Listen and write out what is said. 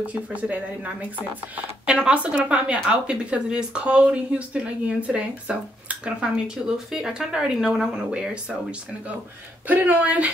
Cute for today. That did not make sense. And I'm also gonna find me an outfit because it is cold in Houston again today. So I'm gonna find me a cute little fit. I kind of already know what I want to wear, so we're just gonna go put it on.